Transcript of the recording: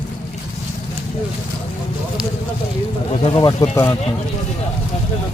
ఒకసారి పట్టుకొస్తాను.